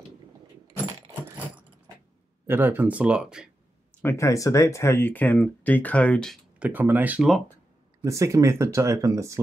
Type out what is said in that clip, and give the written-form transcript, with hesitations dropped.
It opens the lock. Okay, so that's how you can decode the combination lock. The second method to open this